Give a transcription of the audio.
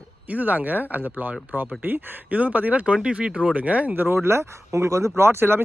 இதுதாங்க அந்த ப்ராப்பர்ட்டி. இது வந்து பார்த்தீங்கன்னா 20 ஃபீட் ரோடுங்க. இந்த ரோட்டில் உங்களுக்கு வந்து பிளாட்ஸ் எல்லாமே.